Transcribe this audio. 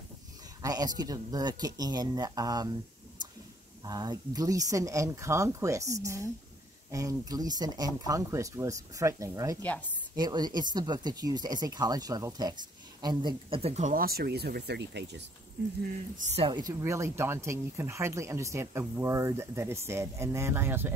I ask you to look in Gleason and Conquist. Mm-hmm. And Gleason and Conquist was frightening, right? Yes. It's the book that's used as a college-level text. And the glossary is over 30 pages. Mm-hmm. So it's really daunting. You can hardly understand a word that is said. And then I also